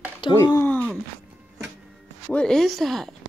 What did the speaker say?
Wait. Dom. What is that?